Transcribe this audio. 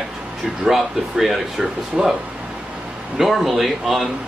To drop the phreatic surface low. Normally on